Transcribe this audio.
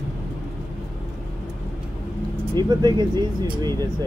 People think it's easy for me to say.